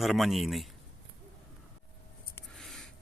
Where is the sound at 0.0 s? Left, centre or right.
Centre.